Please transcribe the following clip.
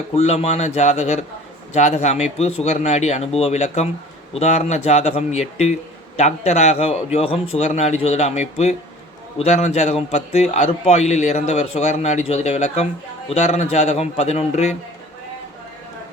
குள்ளமான ஜாதகர் ஜாதக அமைப்பு சுகர்நாடி அனுபவ விளக்கம். உதாரண ஜாதகம் 8, டாக்டராக யோகம் சுகர்நாடி ஜோதிட அமைப்பு. உதாரண ஜாதகம் 10, அருப்பாயிலில் இறந்தவர் சுகர்நாடி ஜோதிட விளக்கம். உதாரண ஜாதகம் 11.